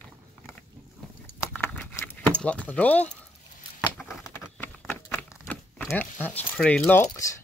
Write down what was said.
Lock the door. Yeah, that's pretty locked.